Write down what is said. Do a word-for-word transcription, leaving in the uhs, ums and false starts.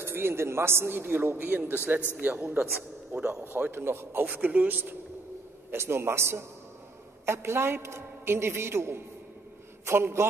Wie in den Massenideologien des letzten Jahrhunderts oder auch heute noch aufgelöst. Er ist nur Masse. Er bleibt Individuum, von Gott.